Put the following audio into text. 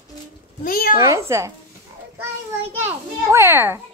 Leo. Where is it? Where?